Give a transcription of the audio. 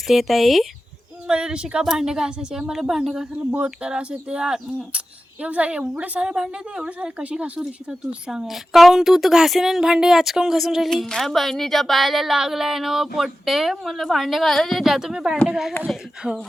ते ताई. मला ऋषिका भांडे घासायचे आहे. मला भांडे घासायला बहुत त्रास येते यार. एवढे सारे भांडे ते एवढे सारे कशी घासू ऋषिका, तूच सांग यार. काहून तू तर घासे नाही ना भांडे, आज काहून घासून राहिली? माझ्या बहिणीच्या पायाला लागलाय ना हो पोट्टे, मला भांडे घासायचे. जा तुम्ही भांडे घासायले. हो.